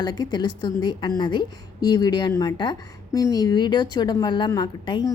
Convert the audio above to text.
వాళ్ళకి తెలుస్తుంది అన్నది ఈ వీడియో అనమాట. మేము ఈ వీడియో చూడడం వల్ల మాకు టైం.